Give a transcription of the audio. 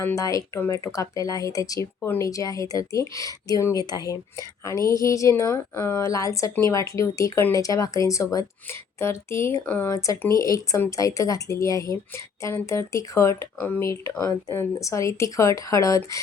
कांदा, एक टोमॅटो कापलेला आहे, त्याची फोडणी जी आहे तर ती देऊन घेत आहे. आणि ही जी ना लाल चटणी वाटली होती कळण्याच्या भाकरींसोबत, तर ती चटणी एक चमचा इथं घातलेली आहे. त्यानंतर तिखट, मीठ, सॉरी तिखट, हळद.